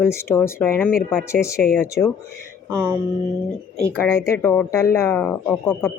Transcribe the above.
స్టోర్స్లో అయినా మీరు పర్చేస్ చేయొచ్చు. ఇక్కడైతే టోటల్ ఒక్కొక్క.